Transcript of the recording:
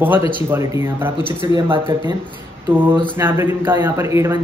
बहुत अच्छी क्वालिटी है। यहाँ पर आपको चिपसेट की हम बात करते हैं तो स्नैपड्रैगन का यहाँ पर 8 1